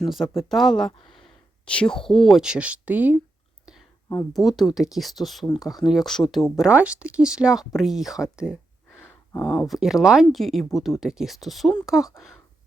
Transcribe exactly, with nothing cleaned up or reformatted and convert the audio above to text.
Запитала, чи хочеш ти бути у таких стосунках. Ну, якщо ти обираєш такий шлях, приїхати в Ірландію і бути у таких стосунках,